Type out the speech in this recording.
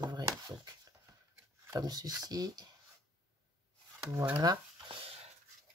Vrai. Donc, comme ceci. Voilà.